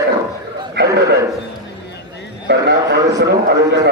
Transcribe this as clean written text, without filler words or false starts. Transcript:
హైదరాబాద్ వారిని ఆహ్వానిస్తున్నాం. అదేవిధంగా.